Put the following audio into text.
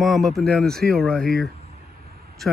Mom up and down this hill right here.